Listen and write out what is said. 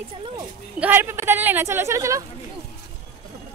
चलो घर पे बदल लेना, चलो चलो चलो।